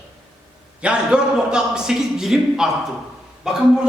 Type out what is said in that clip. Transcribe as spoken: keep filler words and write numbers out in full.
Yani dört nokta altmış sekiz birim arttı. Bakın burada.